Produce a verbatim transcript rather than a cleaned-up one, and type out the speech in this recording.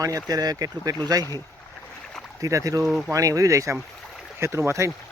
પાણી અત્યારે કેટલું કેટલું જાય છે, ધીરે ધીરે પાણી વયું જાય છે આમ ખેતરોમાં થઈને.